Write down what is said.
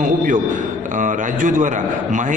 ઉપયોગ રાજ્યો દ્વારા માહિતી.